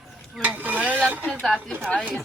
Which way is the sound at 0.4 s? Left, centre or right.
Right.